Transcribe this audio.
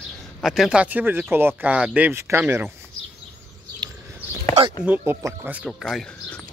A tentativa de colocar David Cameron. Ai, no, opa, quase que eu caio.